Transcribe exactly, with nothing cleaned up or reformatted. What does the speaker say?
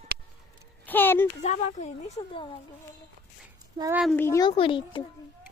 খেন। জামা করে নিচে দেওয়া লাগে বলে। বাবা, আমি ভিডিও করি একটু।